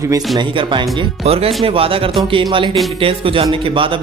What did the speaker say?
भी मिस नहीं कर पाएंगे। और गाइस मैं वादा करता हूँ कि इन वाले हिडन डिटेल्स को जानने के बाद आप